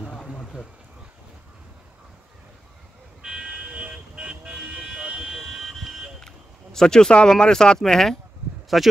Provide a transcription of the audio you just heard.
सचिव साहब हमारे साथ में हैं। सचिव।